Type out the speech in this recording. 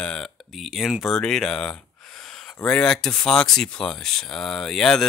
The inverted Radioactive Foxy plush. Yeah,